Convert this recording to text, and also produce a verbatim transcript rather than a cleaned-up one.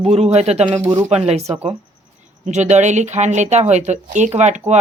બુરું હોય તો તમે બુરું પણ લઈ શકો. જો દળેલી ખાંડ લેતા હોય તો એક વાટકો.